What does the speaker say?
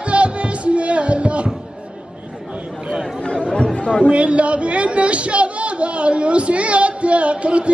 بسم الله. Willa ɣin ccabab ar yusi tiqrt.